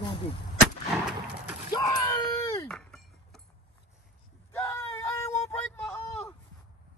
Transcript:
Gonna do? Dang! Dang! I ain't wanna break my arm.